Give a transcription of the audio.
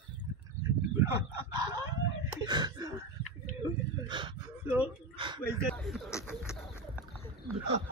तो पैसा।